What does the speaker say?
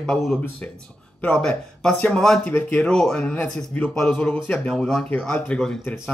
Avuto più senso. Però vabbè, passiamo avanti perché Raw non si è sviluppato solo così, abbiamo avuto anche altre cose interessanti.